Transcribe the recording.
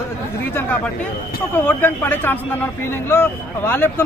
Reason కాబట్టి ఒక vote bank పడే ఛాన్స్ ఉందన్న ఫీలింగ్ లో వాళ్ళు.